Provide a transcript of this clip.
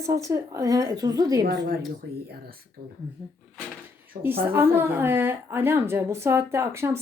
Salça tuzlu diye mi? Var var, yok, iyi arası dolu. Çok İşte ama fazla gelmez. Ali amca bu saatte akşam.